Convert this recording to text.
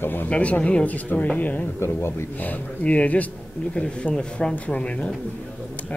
Now this one here, what's the story here? I've got a wobbly pipe. Yeah, just look at it from the front for a minute.